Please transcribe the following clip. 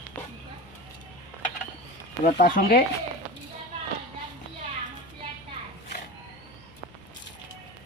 এবার তার সঙ্গে।